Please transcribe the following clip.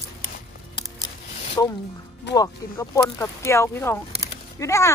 ต้มลวกกินกับป่นกับแจ่วพี่น้อง อยู่ในห้า